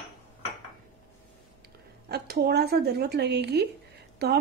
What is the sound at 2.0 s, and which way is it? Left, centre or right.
A woman's voice, right.